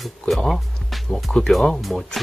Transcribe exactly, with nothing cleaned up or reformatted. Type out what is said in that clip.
있고요. 뭐 급여, 뭐 주.